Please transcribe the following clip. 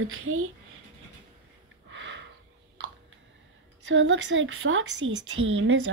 Okay. So it looks like Foxy's team is